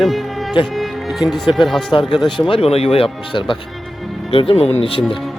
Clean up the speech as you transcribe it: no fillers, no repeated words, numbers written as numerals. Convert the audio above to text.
Gel. İkinci sefer hasta arkadaşım var ya, ona yuva yapmışlar bak. Gördün mü bunun içinde?